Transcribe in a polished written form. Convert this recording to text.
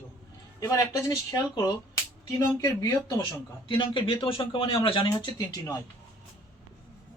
এবার একটা জিনিস খেয়াল করো, তিন অঙ্কের বৃহত্তম সংখ্যা, তিন অঙ্কের বৃহত্তম সংখ্যা মানে আমরা জানি হচ্ছে তিনটি নয়।